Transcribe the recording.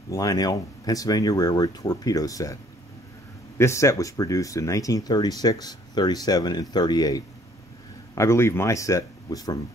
Lionel Pennsylvania Railroad torpedo set. This set was produced in 1936, 37, and 38. I believe my set was from